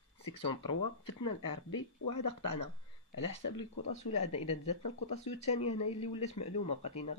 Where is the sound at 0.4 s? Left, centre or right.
Left.